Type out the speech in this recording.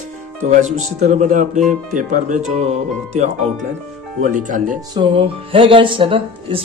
तो गाइस उसी तरह मैंने अपने पेपर में जो होती है आउटलाइन वो निकाल लिया। सो है गाइस, है ना, इस।